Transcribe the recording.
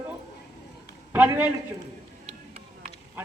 10,000 ఇచ్చిండు.